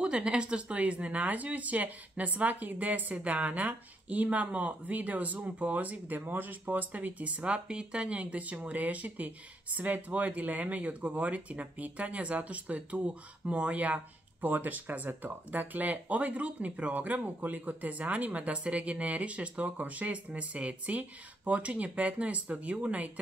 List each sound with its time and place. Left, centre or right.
0.0 s speech: right